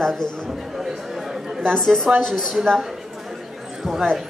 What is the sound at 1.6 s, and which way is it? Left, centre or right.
A woman's voice, centre.